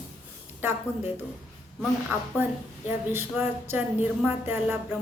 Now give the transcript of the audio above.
टाकून देतो. मग आपण या विश्वाच्या निर्मात्याला.